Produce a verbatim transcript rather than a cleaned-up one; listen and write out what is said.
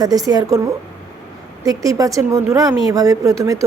সাথে শেয়ার করব। দেখতেই পাচ্ছেন বন্ধুরা, আমি এভাবে প্রথমে।